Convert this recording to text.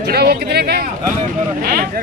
बेटा वो कितने का है?